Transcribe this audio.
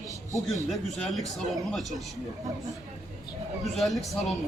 Bugün de güzellik salonunun açılışını yapıyoruz. Bu güzellik salonu.